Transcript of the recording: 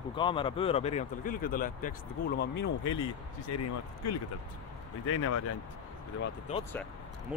Kui kaamera pöörab erinevatele külgedele, peaksite kuulama minu heli siis erinevatelt külgedelt. Või teine variant, kui te vaatate otse, mul